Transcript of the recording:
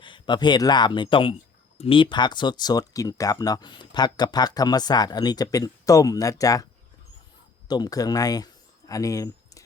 ประเภทลาบนี่ต้องมีผักสดๆ กินกับเนาะ ผักกับผักธรรมชาติ อันนี้จะเป็นต้มนะจ๊ะ ต้มเครื่องใน อันนี้